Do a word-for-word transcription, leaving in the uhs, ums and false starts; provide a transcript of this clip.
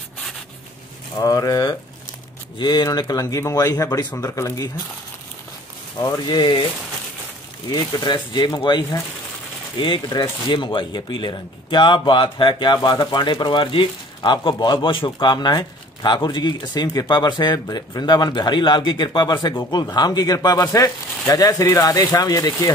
और ये इन्होंने कलंगी मंगवाई है, बड़ी सुंदर कलंगी है। और ये एक ड्रेस ये मंगवाई है, एक ड्रेस ये मंगवाई है पीले रंग की। क्या बात है, क्या बात है। पांडे परिवार जी, आपको बहुत बहुत शुभकामनाएं। ठाकुर जी की असीम कृपा बरसे, वृंदावन बिहारी लाल की कृपा बरसे, गोकुल धाम की कृपा बरसे। जय जय श्री राधे श्याम। ये देखिए।